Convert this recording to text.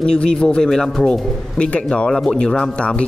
Như Vivo V15 Pro. Bên cạnh đó là bộ nhớ RAM 8 GB.